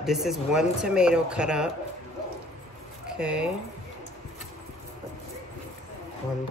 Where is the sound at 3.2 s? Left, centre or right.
Centre.